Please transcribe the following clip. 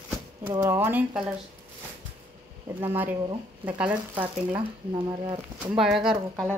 இது ஒரு onion colour இந்த மாதிரி வரும். இந்த கலர் பார்த்தீங்களா, இந்த மாதிரி தான் இருக்கும். ரொம்ப அழகாக இருக்கும் கலர்.